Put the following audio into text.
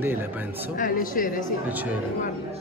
Penso. Le cere, sì. Le cere. Guarda.